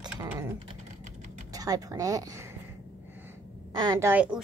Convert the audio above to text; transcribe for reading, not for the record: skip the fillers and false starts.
Can type on it. And I